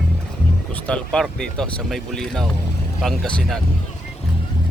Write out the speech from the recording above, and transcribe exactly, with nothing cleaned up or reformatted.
Coastal Park dito sa may Bolinao, Pangasinan.